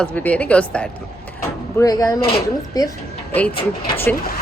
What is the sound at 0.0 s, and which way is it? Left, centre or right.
A woman's voice, centre.